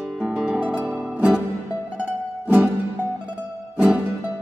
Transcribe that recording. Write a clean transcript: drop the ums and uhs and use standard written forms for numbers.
(no speech)